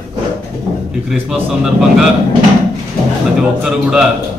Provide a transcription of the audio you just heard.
ఈ క్రిస్మస్ సందర్భంగా ప్రతి ఒక్కరు కూడా.